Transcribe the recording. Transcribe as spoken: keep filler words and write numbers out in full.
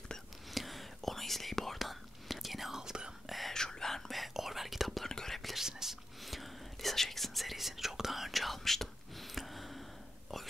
Onu izleyip oradan yeni aldığım e, Jules Verne ve Orwell kitaplarını görebilirsiniz. Lisa Jackson serisini çok daha önce almıştım. O